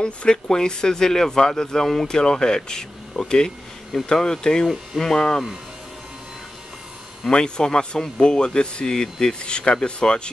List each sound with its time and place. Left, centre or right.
0.0 s speech: left
7.2 s speech: centre